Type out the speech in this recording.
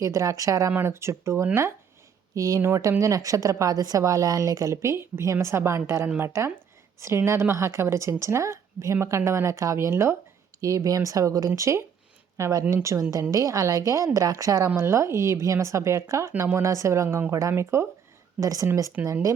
ఈ ద్రాక్షారామానికి చుట్టూ ఉన్న ఈ 108 నక్షత్ర పాద శివాలయాల్ని కలిపి భీమసభ అంటారనమాట. శ్రీనాథ మహాకవి రచించిన భీమఖండం అనే కావ్యంలో ఈ భీమసభ గురించి వర్ణించి ఉందండి. అలాగే ద్రాక్షారామంలో ఈ భీమసభ యొక్క నమూనా శివలింగం కూడా మీకు దర్శనమిస్తుందండి.